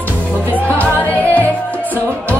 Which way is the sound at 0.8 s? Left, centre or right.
Left.